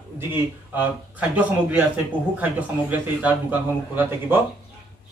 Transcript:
যি খাদ্য সামগ্ৰী আছে, পশু খাদ্য সামগ্ৰী আছে, তাৰ দোকানসমূহ খোলা থাকিব।